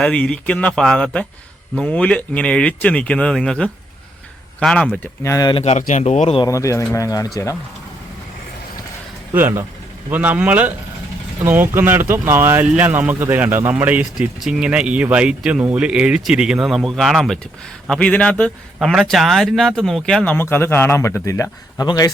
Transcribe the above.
അതായത് ഇരിക്കുന്ന ഭാഗത്തെ നൂല് ഇങ്ങനെ എഴിച്ച് നിൽക്കുന്നത് നിങ്ങൾക്ക് കാണാൻ പറ്റും. ഞാൻ ഏതായാലും കറക്റ്റ് ഞാൻ ഡോറ് തുറന്നിട്ട് ഞാൻ നിങ്ങളെ കാണിച്ചു തരാം. ഇത് കണ്ടോ? അപ്പോൾ നമ്മൾ നോക്കുന്നിടത്തും എല്ലാം നമുക്കിത് കണ്ടോ, നമ്മുടെ ഈ സ്റ്റിച്ചിങ്ങിനെ ഈ വൈറ്റ് നൂല് എഴിച്ചിരിക്കുന്നത് നമുക്ക് കാണാൻ പറ്റും. അപ്പോൾ ഇതിനകത്ത് നമ്മുടെ ചാരിനകത്ത് നോക്കിയാൽ നമുക്കത് കാണാൻ പറ്റത്തില്ല. അപ്പം ഗൈസ്,